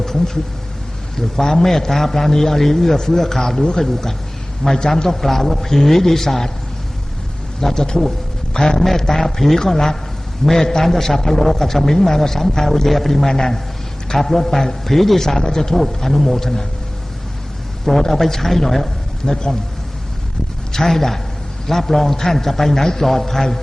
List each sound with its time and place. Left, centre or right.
1.1 s a man's voice: centre
5.0 s a man's voice: centre
7.6 s a man's voice: centre
8.5 s a sound: left
8.8 s a man's voice: centre
17.8 s a man's voice: centre
20.7 s a man's voice: centre